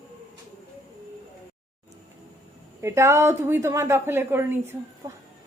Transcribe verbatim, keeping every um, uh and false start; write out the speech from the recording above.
এটাও তুমি তোমার দখলে করে নিয়েছো। বাহ।